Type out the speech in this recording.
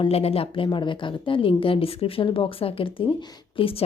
ಆನ್ಲೈನಲ್ಲಿ ಅಪ್ಲೈ ಮಾಡಬೇಕಾಗುತ್ತೆ. Link description box ಹಾಕಿರ್ತೀನಿ, ಪ್ಲೀಸ್.